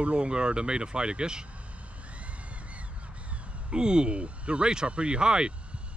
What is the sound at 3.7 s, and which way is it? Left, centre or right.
Speech, right.